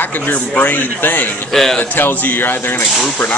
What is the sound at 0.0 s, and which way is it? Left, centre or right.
Speech, left.